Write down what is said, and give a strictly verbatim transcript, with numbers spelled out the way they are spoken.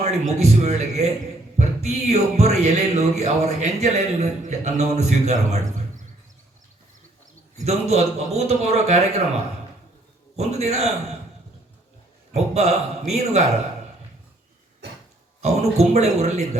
ಮಾಡಿ ಮುಗಿಸುವ ವೇಳೆಗೆ ಪ್ರತಿಯೊಬ್ಬರ ಎಲೆಯಲ್ಲಿ ಹೋಗಿ ಅವರ ಎಂಜಲೆಯಲ್ಲಿ ಅನ್ನವನ್ನು ಸ್ವೀಕಾರ ಮಾಡಿದರು. ಇದೊಂದು ಅದು ಅಭೂತಪೂರ್ವ ಕಾರ್ಯಕ್ರಮ. ಒಂದು ದಿನ ಒಬ್ಬ ಮೀನುಗಾರ, ಅವನು ಕುಂಬಳೆ ಊರಲ್ಲಿದ್ದ.